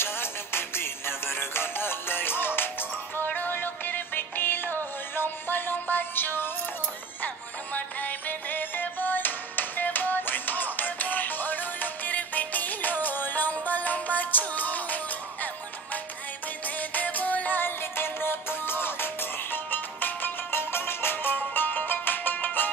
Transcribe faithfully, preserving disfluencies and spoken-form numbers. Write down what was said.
Baby, never gonna lie. বড় লোকের বেটি লো, লম্বা লম্বা চুল, এমন মাথায় বেঁধে দেব দেব। বড় লোকের বেটি লো, লম্বা লম্বা চুল, এমন মাথায় বেঁধে দেব লাল গেঁদা ফুল।